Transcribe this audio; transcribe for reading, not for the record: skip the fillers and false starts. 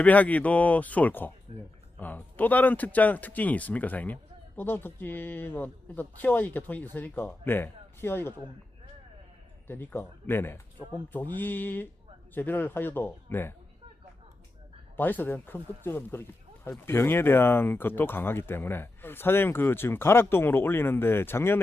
재배하기도 수월고. 예. 또 다른 특징이 있습니까, 사장님? 또 다른 특징은 일단 TY 계통이 있으니까 네. TI가 조금 되니까 네네. 조금 조기 재배를 하여도 네. 바이러스에 대한 큰 걱정은 그렇게 할 필요가 병에 없고. 대한 것도 강하기 때문에 사장님 그 지금 가락동으로 올리는데 작년에.